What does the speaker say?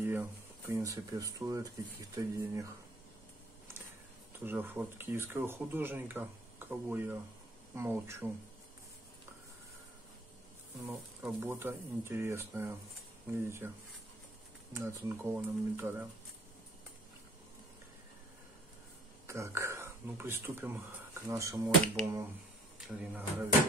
В принципе, стоит каких-то денег. Тоже форт киевского художника, кого я молчу. Но работа интересная. Видите, на оцинкованном металле. Так, ну приступим к нашему альбому линогравюр.